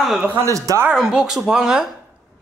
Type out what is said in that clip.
We gaan dus daar een box op hangen.